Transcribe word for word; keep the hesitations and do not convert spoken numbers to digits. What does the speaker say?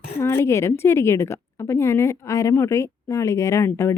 നാളികേരം ചിരകിയെടുക്കാം. അപ്പോൾ ഞാൻ അരമുറി നാളികേരമാണ് കേട്ടോ.